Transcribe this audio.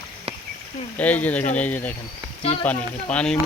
এই যে দেখেন, এই যে দেখেন কি পানি, পানির।